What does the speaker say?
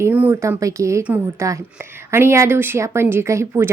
3 मुहूर्तांपैकी एक मुहूर्त आहे आणि या दिवशी आपण जी काही पूजा